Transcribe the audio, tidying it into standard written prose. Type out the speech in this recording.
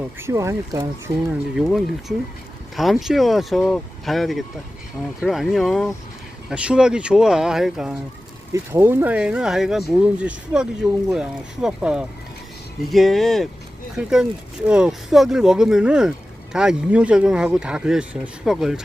필요하니까 주문하는데 요번 일주일 다음 주에 와서 봐야 되겠다. 그럼 안녕. 아, 수박이 좋아. 하여간 이 더운 날에는 하여간 뭐든지 수박이 좋은 거야. 수박 봐. 이게 그러니까 수박을 먹으면은 다 이뇨작용하고 다 그랬어. 수박을.